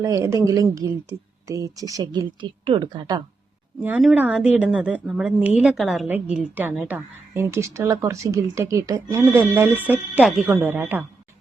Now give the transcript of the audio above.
ഏതെങ്കിലും ഗിൽറ്റ് തേച്ച് ഗിൽറ്റ് ഇട്ട് കൊടുക്കാം കേട്ടോ. ഞാനിവിടെ ആദ്യം ഇടുന്നത് നമ്മുടെ നീല കളറിലെ ഗിൽറ്റാണ് കേട്ടോ. എനിക്കിഷ്ടമുള്ള കുറച്ച് ഗിൽറ്റൊക്കെ ഇട്ട് ഞാനിത് എന്തായാലും സെറ്റാക്കി കൊണ്ടുവരാം കേട്ടോ.